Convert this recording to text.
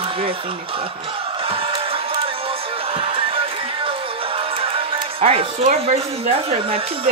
Dread Phoenix. Okay. Alright, Sword versus Valtryek, my two